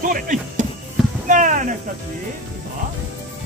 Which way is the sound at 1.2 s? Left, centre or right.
Right.